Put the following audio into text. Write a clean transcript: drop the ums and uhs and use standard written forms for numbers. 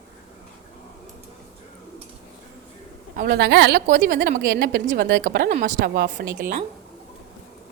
அவ்வளோதாங்க. நல்லா கொதி வந்து நமக்கு எண்ணெய் பிரிஞ்சு வந்ததுக்கப்புறம் நம்ம ஸ்டவ் ஆஃப் பண்ணிக்கலாம்.